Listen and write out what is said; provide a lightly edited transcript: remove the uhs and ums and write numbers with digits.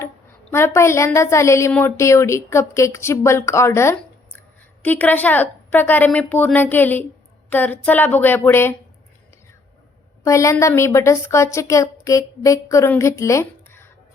मला पहिल्यांदाच आलेली मोठी एवढी कपकेकची बल्क ऑर्डर, ती कशा प्रकारे मी पूर्ण केली, तर चला बघूया पुढे. पहिल्यांदा मी बटरस्कॉचचे कपकेक बेक करून घेतले.